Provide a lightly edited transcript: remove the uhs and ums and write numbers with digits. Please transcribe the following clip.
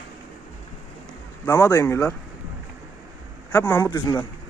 Dama da inmiyorlar. Hep Mahmut yüzünden.